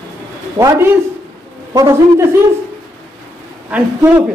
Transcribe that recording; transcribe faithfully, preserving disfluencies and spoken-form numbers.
What is photosynthesis and chlorophyll?